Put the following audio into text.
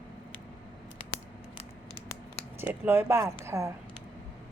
700 บาทค่ะ